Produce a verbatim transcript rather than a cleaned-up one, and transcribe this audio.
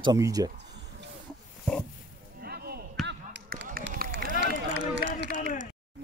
Co mi idzie?